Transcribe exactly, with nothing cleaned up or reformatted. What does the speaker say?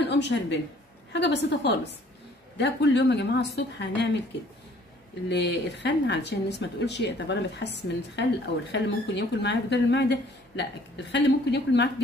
نقوم شاربينه، حاجة بسيطة خالص. ده كل يوم يا جماعة الصبح هنعمل كده. الخل علشان الناس ما تقولش طب أنا بتحسس من الخل أو الخل ممكن ياكل معايا جدار المعدة، لا، الخل ممكن ياكل معاك.